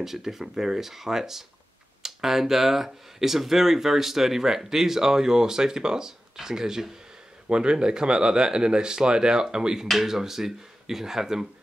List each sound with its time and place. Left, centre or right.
0.0 s speech: centre